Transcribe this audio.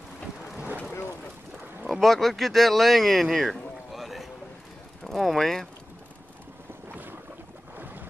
Well, Buck, let's get that ling in here. Come on, man.